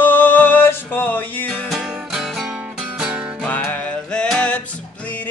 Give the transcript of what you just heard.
For you. My lips are bleeding.